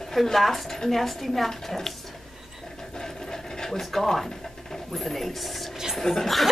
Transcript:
Her last nasty math test was gone with an ace.